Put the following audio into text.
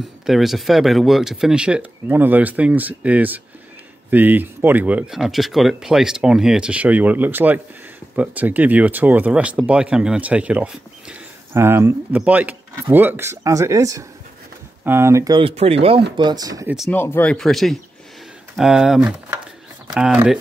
There is a fair bit of work to finish it. One of those things is the bodywork. I've just got it placed on here to show you what it looks like, but to give you a tour of the rest of the bike, I'm going to take it off. The bike works as it is, and it goes pretty well, but it's not very pretty, and it